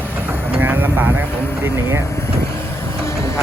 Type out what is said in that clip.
ทำงานลำบากนะครับผมดินอย่างเงี้ย